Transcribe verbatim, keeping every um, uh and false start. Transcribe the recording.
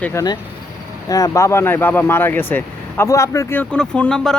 এখানে। হ্যাঁ, বাবা নাই, বাবা মারা গেছে। আপু, আপনার কি কোনো ফোন নাম্বার?